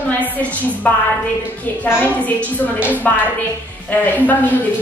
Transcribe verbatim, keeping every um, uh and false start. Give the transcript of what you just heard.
Esserci sbarre, perché chiaramente se ci sono delle sbarre eh, il bambino deve